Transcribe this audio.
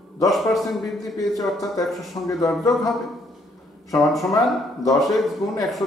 10% বৃদ্ধি পেয়েছে, অর্থাৎ 100-র সঙ্গে 10 যোগ হবে, সমান সমান 10x গুণ 100।